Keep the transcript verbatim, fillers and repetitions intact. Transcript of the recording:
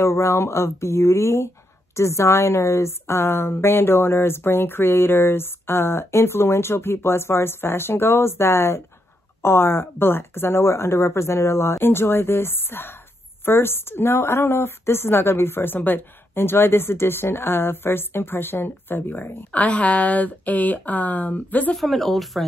The realm of beauty, designers, um, brand owners, brand creators, uh, influential people as far as fashion goes that are Black, because I know we're underrepresented a lot. Enjoy this first, no, I don't know if this is not gonna be first one, but enjoy this edition of First Impression February. I have a um, visit from an old friend.